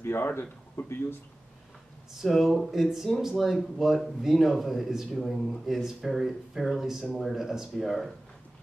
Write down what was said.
SBR that could be used? So it seems like what V-Nova is doing is fairly similar to SBR.